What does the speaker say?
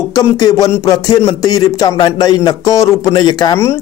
កឹម គាវិន ប្រធានមន្ទីររៀបចំដែនដីនគររូបនីយកម្ម។